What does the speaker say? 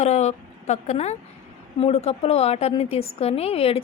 మరో పక్కన 3 కప్పుల వాటర్ని తీసుకొని వేడి.